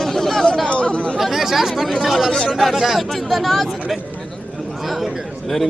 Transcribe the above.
ధైర్యం.